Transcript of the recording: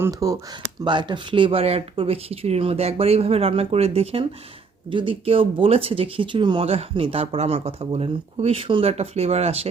গন্ধ বা একটা ফ্লেভার অ্যাড করবে খিচুড়ির মধ্যে। একবার এইভাবে রান্না করে দেখেন, যদি কেউ বলেছে যে খিচুড়ি মজা হয়নি, তারপর আমার কথা বলেন। খুবই সুন্দর একটা ফ্লেভার আসে।